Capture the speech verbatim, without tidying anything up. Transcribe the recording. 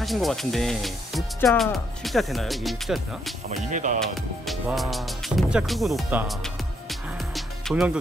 하신 것 같은데 육자, 칠자 되나요? 이게 육자 되나? 아마 이 미터 정도. 와, 진짜 크고 높다. 조명도.